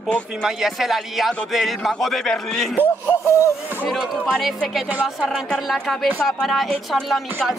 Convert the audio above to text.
Pócima y es el aliado del mago de Berlín. Pero tú parece que te vas a arrancar la cabeza para echarla a mi calzón.